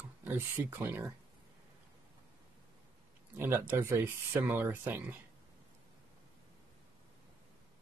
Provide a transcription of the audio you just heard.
or CCleaner, and that does a similar thing.